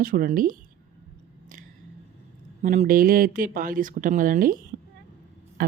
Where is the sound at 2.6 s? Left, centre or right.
Centre.